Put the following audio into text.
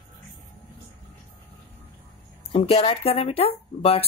हम क्या राइट कर रहे हैं बेटा? बर्ड्स।